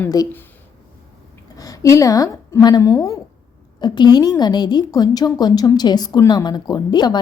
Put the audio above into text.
ఇలా మనము క్లీనింగ్ అనేది కొంచెం కొంచెం చేసుకున్నాం అనుకోండి.